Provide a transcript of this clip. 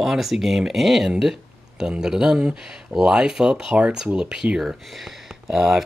Odyssey game and dun dun dun dun, Life Up Hearts will appear. I've